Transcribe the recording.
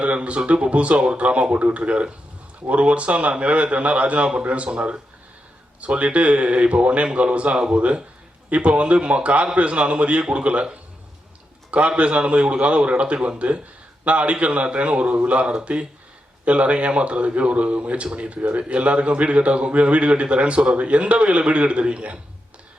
சொல்லிட்டு இப்போ புதுசாக ஒரு ட்ராமா போட்டுக்கிட்டு இருக்காரு. ஒரு வருஷம் நான் நிறைவேற்றுறேன்னா ராஜினாமா பண்ணுறேன்னு சொன்னார். சொல்லிட்டு இப்போ 1.75 வருஷம் ஆக போகுது. இப்போ வந்து கார்பரேஷன் அனுமதியே கொடுக்கல. கார்பரேஷன் அனுமதி கொடுக்காத ஒரு இடத்துக்கு வந்து நான் அடிக்கல் நாட்டுறேன்னு ஒரு விழா நடத்தி எல்லாரையும் ஏமாத்துறதுக்கு ஒரு முயற்சி பண்ணிட்டு இருக்காரு. எல்லாருக்கும் வீடு கட்டி தரேன்னு சொல்றாரு. எந்த வகையில் வீடு கட்டி தருவீங்க?